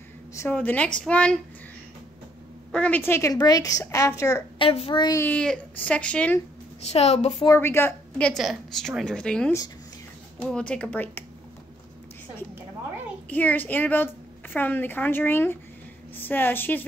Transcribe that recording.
So the next one, we're going to be taking breaks after every section. So before we get to Stranger Things, we will take a break. So we can get them all ready. Here's Annabelle from The Conjuring. So she's